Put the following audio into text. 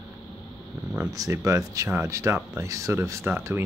And once they're both charged up, they sort of start to